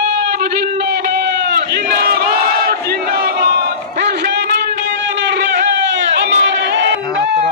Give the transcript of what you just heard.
जिंदाबाद जिंदाबाद जिंदाबाद। बिरसा मुंडा अमर रहे, अमर रहे। हाँ।